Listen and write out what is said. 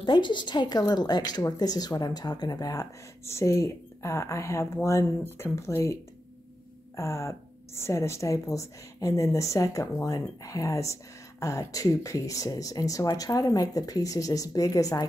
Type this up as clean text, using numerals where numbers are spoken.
They just take a little extra work. This is what I'm talking about. See, I have one complete set of staples, and then the second one has two pieces. And so I try to make the pieces as big as I